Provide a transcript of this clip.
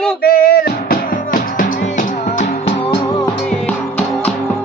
બે.